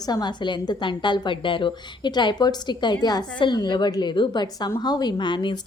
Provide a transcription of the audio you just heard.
అసలు ఎంత తంటాలు పడ్డారో. ఈ ట్రైపాడ్ స్టిక్ అయితే అస్సలు నిలబడలేదు. But somehow we managed.